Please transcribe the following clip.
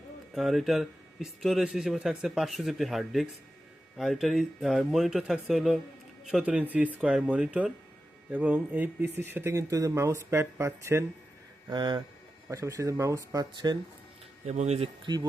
আর এটার স্টোরেজ হিসেবে থাকছে 500 GB hard disk. আর এটার মনিটর থাকছে হলো 17 ইঞ্চি স্কোয়ার মনিটর। এবং এই পিসির সাথে কিন্তু যে মাউস প্যাড পাচ্ছেন, পাশাপাশি যে মাউস পাচ্ছেন এবং এই যে কিবোর্ড।